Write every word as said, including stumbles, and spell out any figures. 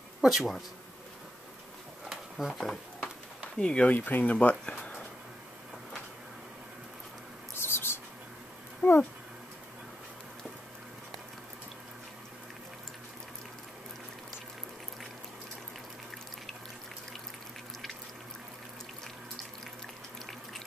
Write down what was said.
What you want? Okay. Here you go, you pain in the butt. Come on.